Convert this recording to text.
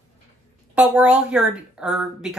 But we're all here because